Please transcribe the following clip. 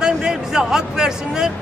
Değil, bize hak versinler.